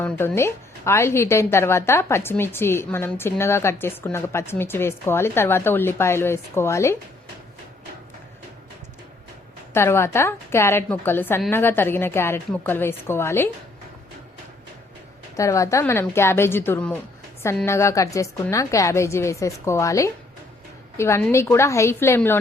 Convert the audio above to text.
ఉంటుంది. Oil heat అయిన తర్వాత పచ్చిమిర్చి, మనం చిన్నగా కట్ చేసుకున్న పచ్చిమిర్చి వేసుకోవాలి. తర్వాత ఉల్లిపాయలు వేసుకోవాలి. తర్వాత క్యారెట్ ముక్కలు, సన్నగా తరిగిన క్యారెట్ ముక్కలు వేసుకోవాలి. తర్వాత మనం క్యాబేజీ తురుము, సన్నగా కట్ చేసుకున్న క్యాబేజీ వేసేసుకోవాలి. ఇవన్నీ కూడా హై ఫ్లేమ్లో.